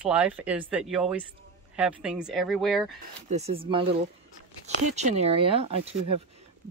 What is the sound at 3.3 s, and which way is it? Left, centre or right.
Speech, centre.